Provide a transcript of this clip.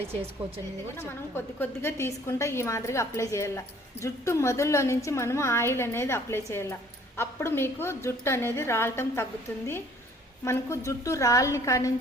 చేసుకోవచ్చు అనేది కూడా మనం కొద్ది కొద్దిగా తీసుకుంటే ఈ మాదిరిగా అప్లై చేయాలి. జుట్టు మొదల్లో నుంచి మనము ఆయిల్ అనేది అప్లై చేయాలి. అప్పుడు మీకు జుట్టు అనేది రాలటం తగ్గుతుంది. మనకు జుట్టు రాలిని కానించి.